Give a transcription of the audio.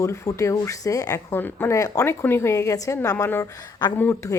ফুটে উঠছে এখন, মানে অনেকক্ষণই হয়ে গেছে, নামানোর আগ মুহূর্ত হয়ে।